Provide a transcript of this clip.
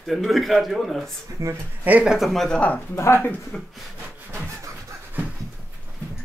Der 0 Grad Jonas. Hey, bleib doch mal da. Nein.